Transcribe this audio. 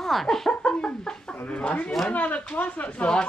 Gosh. And the last one. Another closet. It's the last.